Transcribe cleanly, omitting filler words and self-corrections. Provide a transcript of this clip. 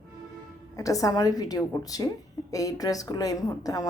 একটা summary video করছি। এই ড্রেসগুলো এই মুহূর্তে আমার।